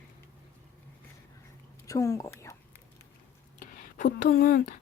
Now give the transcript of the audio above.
좋은 거예요. 보통은.